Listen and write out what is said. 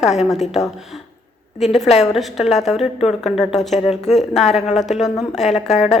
കായ മതി കേട്ടോ. ഇതിന്റെ ഫ്ലേവർ ഇഷ്ടമില്ലാത്തവർ ഇട്ട് കൊടുക്കണ്ട കേട്ടോ. ചിലർക്ക് നാരങ്ങവെള്ളത്തിലൊന്നും ഏലക്കായുടെ.